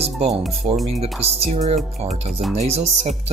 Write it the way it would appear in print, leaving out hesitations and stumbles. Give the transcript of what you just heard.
Bone forming the posterior part of the nasal septum.